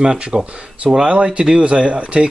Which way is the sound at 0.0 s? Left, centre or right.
Centre.